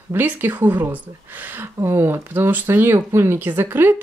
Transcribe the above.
Близких угрозы. Вот, потому что у нее пыльники закрыты.